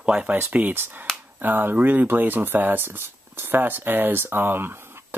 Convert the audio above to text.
Wi-Fi speeds. Really blazing fast. It's fast as the